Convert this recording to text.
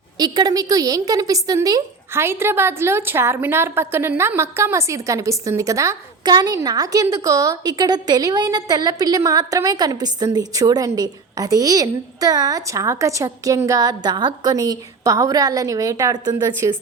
ఇక్కడ మీకు ఏం కనిపిస్తుంది? హైదరాబాద్లో చార్మినార్ పక్కనున్న మక్కా మసీద్ కనిపిస్తుంది కదా. కానీ నాకెందుకో ఇక్కడ తెలివైన తెల్లపిల్లి మాత్రమే కనిపిస్తుంది. చూడండి, అది ఎంత చాకచక్యంగా దాక్కొని పావురాలని వేటాడుతుందో.